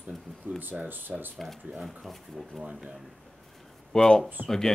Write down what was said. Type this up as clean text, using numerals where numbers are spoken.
Been concluded satisfactory. I'm comfortable drawing down. Well, again.